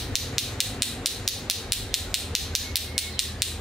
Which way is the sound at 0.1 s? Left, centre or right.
Centre.